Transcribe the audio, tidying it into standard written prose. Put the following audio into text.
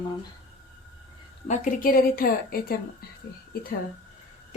भाकरी केल्या इथं याच्या इथं.